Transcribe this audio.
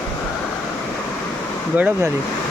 गडप झाली.